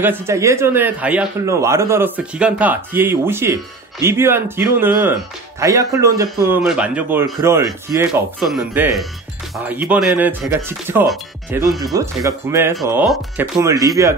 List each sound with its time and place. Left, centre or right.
0.0 s speech: centre